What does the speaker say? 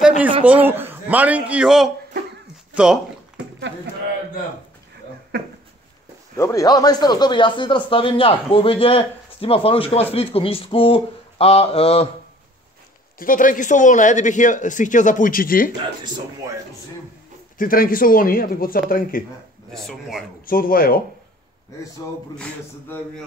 Mít spolu malinkýho. Co? Dobrý, hele majstro, dobrý, já si zítra stavím nějak po obědě s těma fanouškama z Frýdku Místku a tyto trenky jsou volné, kdybych je si chtěl zapůjčit. Ne, ty jsou moje. Ty trenky jsou volné, abych potřeboval trenky. Ty jsou moje. Jsou tvoje, jo? Nejsou, protože jsem tady měl.